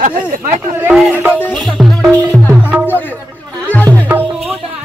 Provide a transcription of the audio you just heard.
மைத்துனரே. முடியாது. முடியாது.